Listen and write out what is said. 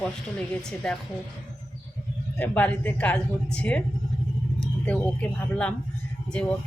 কষ্ট লেগেছে। দেখো বাড়িতে কাজ হচ্ছে, তো ওকে ভাবলাম যে ওকে।